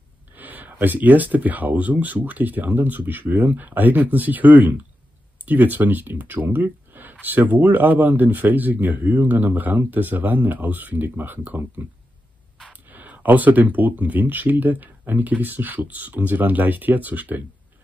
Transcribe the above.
Als erste Behausung, suchte ich die anderen zu beschwören, eigneten sich Höhlen, die wir zwar nicht im Dschungel, sehr wohl aber an den felsigen Erhöhungen am Rand der Savanne ausfindig machen konnten. Außerdem boten Windschilde einen gewissen Schutz und sie waren leicht herzustellen.